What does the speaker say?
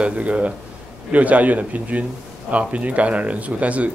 这个6家医院的平均感染人数，但是。